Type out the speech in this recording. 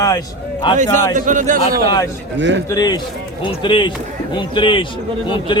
28, 28, 29, 29, 29, 29।